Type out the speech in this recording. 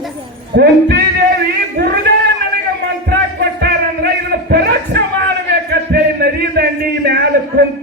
ಕುಂತಿದೇವಿ ಗುರುಗಳ ನನಗೆ ಮಂತ್ರ ಕೊಟ್ಟಾರಂದ್ರ ಇದನ್ನ ಪರೀಕ್ಷೆ ಮಾಡ್ಬೇಕಂತ ಹೇಳಿ ನದಿ ದಂಡಿ ಮ್ಯಾಲ ಕುಂತ.